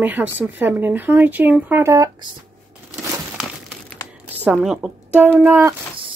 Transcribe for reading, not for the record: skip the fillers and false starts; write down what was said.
We have some feminine hygiene products, some little donuts.